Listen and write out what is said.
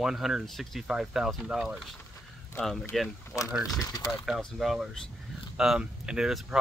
$165,000. Again, $165,000. And it is a